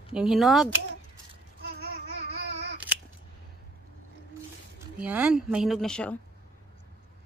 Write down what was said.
Yung hinog. Ayan, may hinog na siya oh.